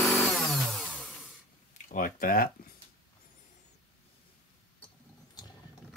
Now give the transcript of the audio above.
Like that.